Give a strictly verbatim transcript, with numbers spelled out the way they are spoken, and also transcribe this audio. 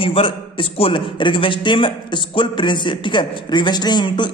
Fever school requesting school principal, ठीक है, requesting him to.